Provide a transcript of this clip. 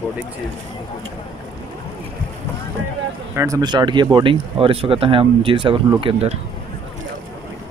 Boarding friends, हमने start किया boarding और इस वक्त हैं हम G7 floor के अंदर।